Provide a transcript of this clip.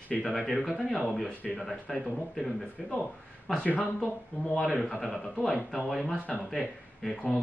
していただける方にはお詫びをしていただきたいと思ってるんですけど、主犯と思われる方々とは一旦終わりましたので、この